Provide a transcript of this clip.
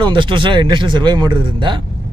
ಒಂದಷ್ಟು ವರ್ಷ industry survive ಮಾಡಿರೋದ್ರಿಂದ.